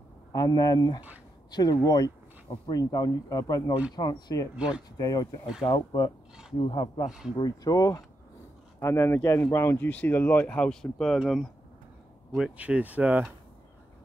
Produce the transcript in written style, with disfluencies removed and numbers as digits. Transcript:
And then to the right of Brean Down, Brent Knoll, you can't see it right today, I doubt, but you have Glastonbury Tor. And then again round you see the lighthouse in Burnham, which is